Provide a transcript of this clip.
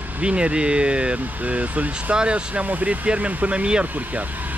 Vineri solicitarea și le-am oferit termen până miercuri chiar.